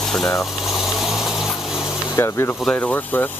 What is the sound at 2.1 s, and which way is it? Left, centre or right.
Speech, left.